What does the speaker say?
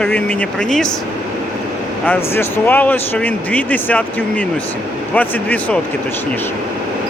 Він мені приніс, а з'ясувалось, що він дві десятки в мінусі, 22 сотки точніше.